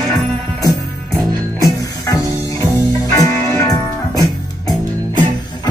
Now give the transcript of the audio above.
(no speech)